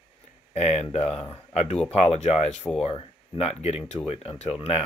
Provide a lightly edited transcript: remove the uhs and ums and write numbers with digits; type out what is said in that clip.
And I do apologize for not getting to it until now.